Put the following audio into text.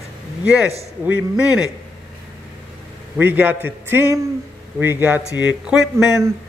Yes, we mean it. We got the team, we got the equipment.